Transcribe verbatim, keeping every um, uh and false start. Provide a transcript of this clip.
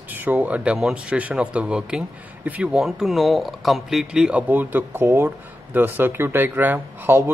Show a demonstration of the working. If you want to know completely about the code, the circuit diagram, how